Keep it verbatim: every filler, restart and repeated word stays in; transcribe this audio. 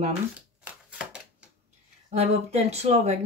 Lebo ten človek.